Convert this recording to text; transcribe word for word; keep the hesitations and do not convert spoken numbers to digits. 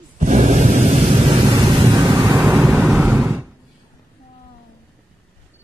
(no speech)